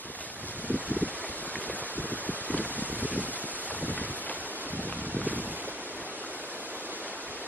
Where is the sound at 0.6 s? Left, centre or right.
Left.